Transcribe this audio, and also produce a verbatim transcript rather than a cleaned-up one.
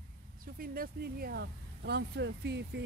شوفي الناس اللي ليها راهم في في في.